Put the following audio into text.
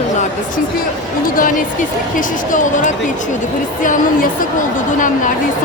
Çünkü Uludağ'ın eski ismi Keşiş Dağı olarak geçiyordu. Hristiyanlığın yasak olduğu dönemlerde.